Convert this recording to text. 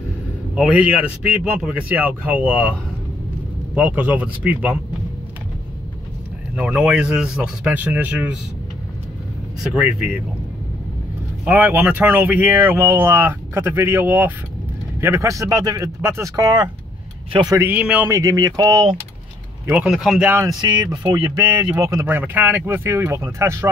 Over here you got a speed bump, but we can see how well it goes over the speed bump. No noises, no suspension issues. It's a great vehicle. All right, well, I'm gonna turn over here and we'll cut the video off. If you have any questions about this car, feel free to email me, give me a call. You're welcome to come down and see it before you bid. You're welcome to bring a mechanic with you. You're welcome to test drive.